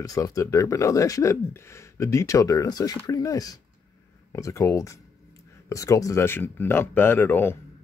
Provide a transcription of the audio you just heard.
Just left it there, but no, they actually had the detail there. That's actually pretty nice. What's it called? The sculpt is actually not bad at all.